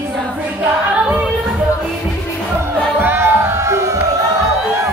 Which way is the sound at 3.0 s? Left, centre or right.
Right.